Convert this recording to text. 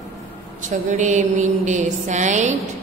છગડે મીંડે 60.